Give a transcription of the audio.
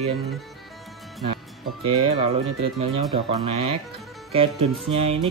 Nah, oke, lalu ini treadmillnya udah connect. Cadence-nya ini